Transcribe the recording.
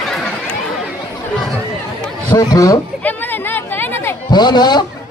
શું થયું? ફોન હો?